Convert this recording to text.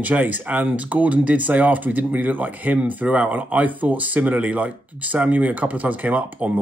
Chase. And Gordon did say after he didn't really look like him throughout. And I thought similarly, like Sam Ewing a couple of times came up on the